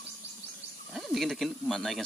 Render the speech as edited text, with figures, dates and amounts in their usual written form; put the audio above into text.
Ai, dikin dikin man·aigen.